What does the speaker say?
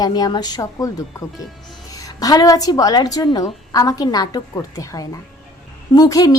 আমি আমার সকল দুঃখকে। ভালো আছি বলার জন্য আমাকে নাটক করতে হয় না। মুখে।